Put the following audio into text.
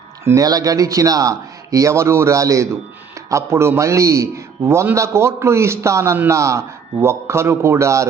నెల గడిచినా ఎవరూ రాలేదు. అప్పుడు మళ్ళీ 100 కోట్లు ఇస్తానన్నా ఒక్కరు కూడా.